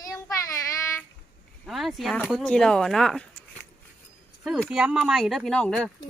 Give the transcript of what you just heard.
ลุงป้านะ เอามาเสียม หาขุดจิหล่อเนาะ ซื้อเสียมมาใหม่เด้อพี่น้องเด้อ